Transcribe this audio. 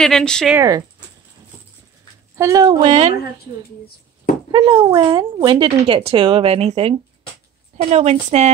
Didn't share. Hello, Win. I have two of these. Hello, Win. Win didn't get two of anything. Hello, Winston.